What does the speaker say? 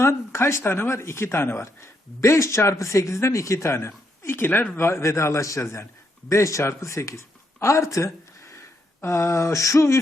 Kaç tane var? 2 tane var. 5 çarpı 8'den 2 tane. İkiler vedalaşacağız yani. 5 çarpı 8. Artı şu.